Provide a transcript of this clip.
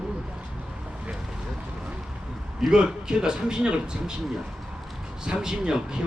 이거 키우다 30년 걸렸다. 30년. 30년 키워.